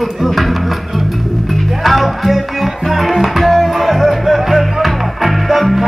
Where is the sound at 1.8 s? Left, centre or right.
Centre.